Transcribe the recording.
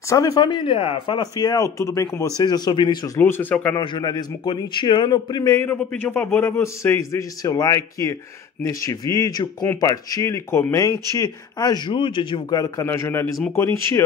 Salve família! Fala fiel, tudo bem com vocês? Eu sou Vinícius Lúcio, esse é o canal Jornalismo Corintiano. Primeiro eu vou pedir um favor a vocês, deixe seu like neste vídeo, compartilhe, comente, ajude a divulgar o canal Jornalismo Corintiano.